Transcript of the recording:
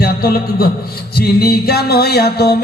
এত চিনি কেন এত?